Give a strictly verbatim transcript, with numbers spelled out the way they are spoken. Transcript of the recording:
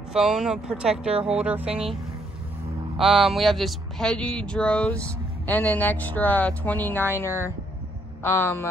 Phone protector holder thingy. Um, we have this Petty Droz and an extra twenty-niner um,